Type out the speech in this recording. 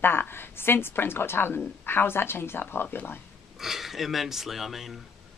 That. Since Britain's Got Talent, how has that changed that part of your life? Immensely. I mean,